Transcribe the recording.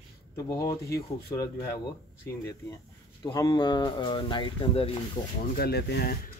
तो बहुत ही खूबसूरत जो है वो सीन देती हैं। तो हम नाइट के अंदर इनको ऑन कर लेते हैं।